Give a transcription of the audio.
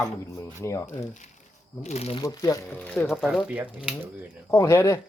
อื่นมึงนี่เหรอ เออ มันอื่นมันบ่เปียกเตะเข้าไปแล้ว เปียกเดี๋ยวอื่นนะ ของแท้เด้